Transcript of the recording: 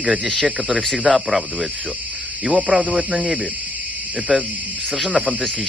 Есть человек, который всегда оправдывает все. Его оправдывают на небе. Это совершенно фантастично.